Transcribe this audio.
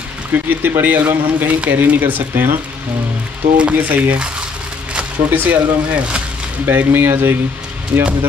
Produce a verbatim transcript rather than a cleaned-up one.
क्योंकि इतनी बड़ी एल्बम हम कहीं कैरी नहीं कर सकते हैं ना, तो ये सही है। छोटी सी एल्बम है, बैग में ही आ जाएगी या इधर।